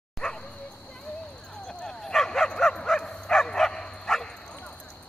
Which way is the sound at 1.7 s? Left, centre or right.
Centre.